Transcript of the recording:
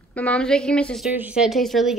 My mom's making my sister. She said it tastes really